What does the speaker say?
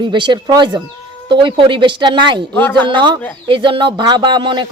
পরিবেশের প্রয়োজন, তো ওই পরিবেশটা নাই। এই জন্য বাবা মনে।